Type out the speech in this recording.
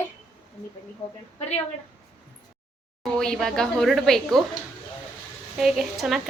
ಬನ್ನಿ ಬನ್ನಿ, ಹೋಗೋಣ, ಬರ್ರಿ ಹೋಗೋಣ. ಓ, ಇವಾಗ ಹೊರಡಬೇಕು. ಹೇಗೆ ಚೆನ್ನಾಗಿ?